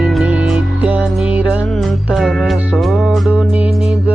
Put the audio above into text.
नित्य निरंतर सोडून निज.